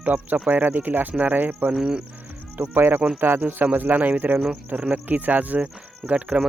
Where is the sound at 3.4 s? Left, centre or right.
Right.